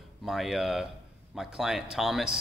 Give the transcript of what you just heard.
My client Thomas.